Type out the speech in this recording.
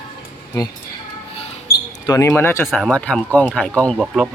นี่ ตัวนี้มันน่าจะสามารถทำกล้องถ่ายกล้องบวกลบ